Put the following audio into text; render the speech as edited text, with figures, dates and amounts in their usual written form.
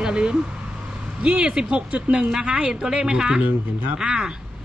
อย่าลืม 26.1 นะคะ เห็นตัวเลขไหมคะ 6.1เห็นครับ